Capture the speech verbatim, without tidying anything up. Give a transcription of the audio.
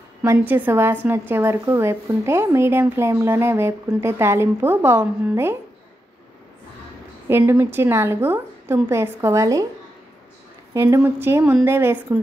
మంచి సువాసన వచ్చే వరకు వేపుకుంటే, మీడియం ఫ్లేమ్లోనే వేపుకుంటే తాలింపు బాగుంటుంది. ఎండుమిర్చి నాలుగు తుంపు వేసుకోవాలి. ఎండుమిర్చి ముందే వేసుకుంటే.